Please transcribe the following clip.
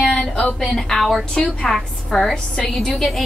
And open our 2 packs first. So you do get a